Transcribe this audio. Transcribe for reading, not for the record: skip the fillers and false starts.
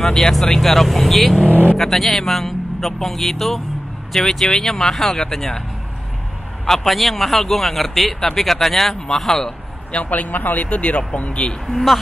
Karena dia sering ke Roppongi, katanya emang Roppongi itu cewek-ceweknya mahal katanya. Apanya yang mahal gue nggak ngerti, tapi katanya mahal. Yang paling mahal itu di Roppongi.